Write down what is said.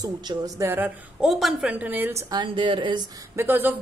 Sutures. There are open fontanelles, and there is, because of